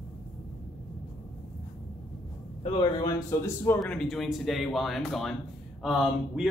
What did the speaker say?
Hello everyone, so this is what we're going to be doing today while I'm gone. We